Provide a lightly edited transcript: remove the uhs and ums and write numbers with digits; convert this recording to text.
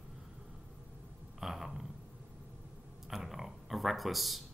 I don't know, a reckless